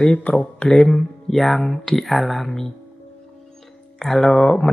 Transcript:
Problem yang dialami. Kalau